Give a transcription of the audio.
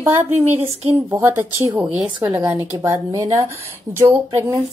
बाद भी मेरी स्किन बहुत अच्छी हो गई है इसको लगाने के बाद। मेरा जो प्रेगनेंसी।